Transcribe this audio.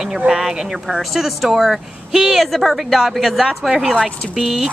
In your bag and your purse to the store. He is the perfect dog because that's where he likes to be.